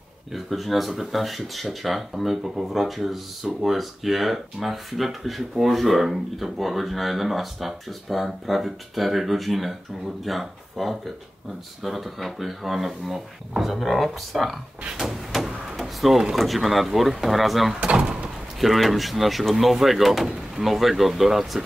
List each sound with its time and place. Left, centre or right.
0.3 s speech: centre
15.3 s a sound: centre
16.0 s speech: centre
17.8 s speech: right
18.6 s speech: centre